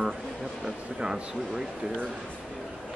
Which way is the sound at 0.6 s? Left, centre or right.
Centre.